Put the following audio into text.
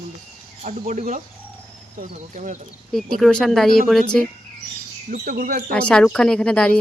আর একটু বডি ঘোরাও, চলো থাকো ক্যামেরা। হৃতিক রোশন দাঁড়িয়ে পড়েছে। লুকটা ঘুরবে একটু। আর শাহরুখ খান এখানে দাঁড়িয়ে।